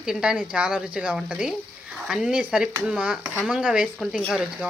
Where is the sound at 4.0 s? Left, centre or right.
Centre.